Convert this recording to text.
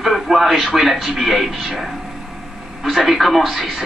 Veux voir échouer la TVA, Fisher. Vous avez commencé cette